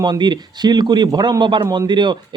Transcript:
মন্দির, শিলকুড়ি ভরম বাবার মন্দিরেও।